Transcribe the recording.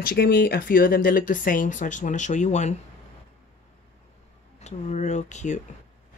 She gave me a few of them. They look the same, so I just want to show you one. It's real cute.